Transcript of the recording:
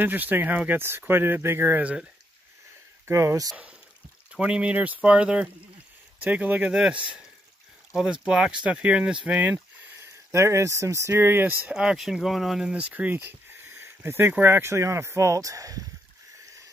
Interesting how it gets quite a bit bigger as it goes. 20 meters farther, take a look at this. All this black stuff here in this vein. There is some serious action going on in this creek. I think we're actually on a fault.